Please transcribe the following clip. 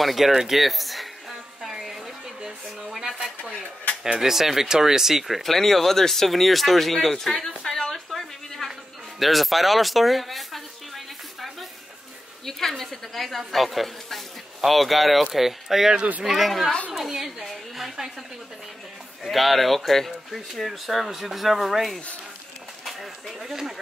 Want to get her a gift. I'm sorry, I wish we did, but no, we're not that cool yet. Yeah, this ain't Victoria's Secret. Plenty of other souvenir stores you can go to. Try the $5 store. Maybe they have something there. There's a $5 store here? Yeah, right across the street, right next to Starbucks. You can't miss it. The guy's outside. Okay. Oh, got it. Okay. All you gotta do is read English. Souvenirs there. You might find something with the name there. Got it. Okay. I appreciate the service. You deserve a raise.